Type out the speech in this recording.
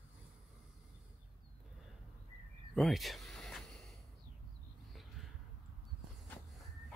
Right.